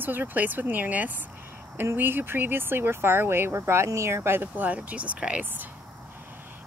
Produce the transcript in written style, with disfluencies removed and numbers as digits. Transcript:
Was replaced with nearness, and we who previously were far away were brought near by the blood of Jesus Christ.